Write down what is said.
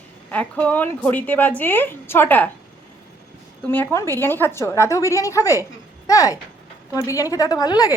এখন ঘড়িতে বাজে 6টা। তুমি এখন বিরিয়ানি খাচ্ছ, রাতেও বিরিয়ানি খাবে? তাই? তোমার বিরিয়ানি খেতে এত ভালো লাগে?